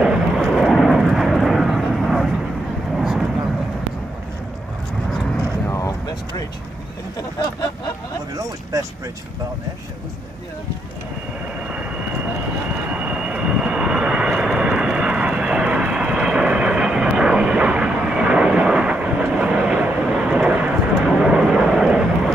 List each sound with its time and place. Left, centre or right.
0.0 s vehicle: centre
5.7 s vehicle: left
11.6 s vehicle: centre